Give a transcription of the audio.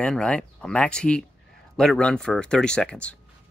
In, right? On max heat, let it run for 30 seconds.